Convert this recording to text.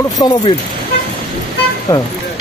في الطوموبيل.